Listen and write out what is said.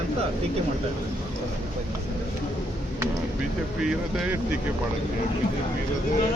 ಅಂತ ಟೀಕೆ ಮಾಡ್ತಾ ಇದ್ದಾರೆ. ಬಿಜೆಪಿ ಇರೋದೇ ಟೀಕೆ ಮಾಡೋಕ್ಕೆ, ಬಿಜೆಪಿ ಇರೋದೇ.